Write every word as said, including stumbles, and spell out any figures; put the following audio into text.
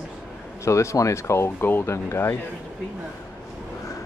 So this one is called Golden Guy.